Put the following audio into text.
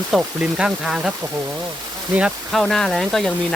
ตกริมข้างทางครับโอ้โห นี่ครับเข้าหน้าแล้งก็ยังมี